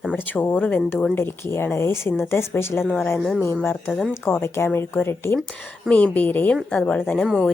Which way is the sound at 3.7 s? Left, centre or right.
Left.